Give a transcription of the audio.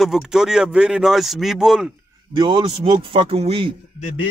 Victoria, very nice people. They all smoke fucking weed. The